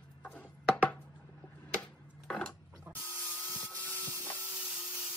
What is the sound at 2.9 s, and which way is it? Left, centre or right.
Mechanisms, right.